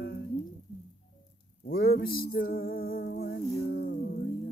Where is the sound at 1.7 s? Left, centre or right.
Left.